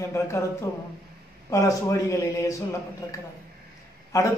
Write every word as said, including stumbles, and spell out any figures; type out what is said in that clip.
என்ற கருத்தும் பல சுவடிகளிலே சொல்லப்பட்டிருக்கிறது. அடுத்த.